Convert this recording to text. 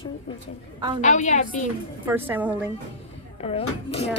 Oh, no. Oh yeah, B. First time holding. Oh, really? Yeah.